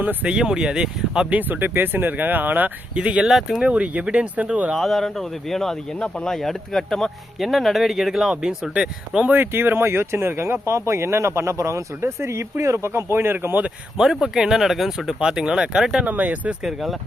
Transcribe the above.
ஒன்றும் செய்ய முடியாது அப்படின்னு சொல்லிட்டு பேசின்னு இருக்காங்க. ஆனால் இது எல்லாத்துக்குமே ஒரு எவிடன்ஸ்ன்ற ஒரு ஆதாரன்ற ஒரு வேணும். அது என்ன பண்ணலாம், அடுத்த கட்டமாக என்ன நடவடிக்கை எடுக்கலாம் அப்படின்னு சொல்லிட்டு ரொம்பவே தீவிரமாக யோசிச்சுன்னு இருக்காங்க. பார்ப்போம் என்னென்ன பண்ண போகிறாங்கன்னு சொல்லிட்டு. சரி, இப்படி ஒரு பக்கம் போயின்னு இருக்கும் போது மறுபக்கம் என்ன நடக்குதுன்னு சொல்லிட்டு பார்த்தீங்கன்னா, கரெக்டாக நம்ம எஸ்எஸ்கே இருக்காங்கல்ல,